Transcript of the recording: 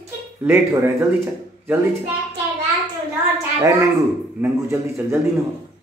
Late हो रहा है, जल्दी चल जल्दी चल। ए नंगू नंगू जल्दी चल, जल्दी ना हो।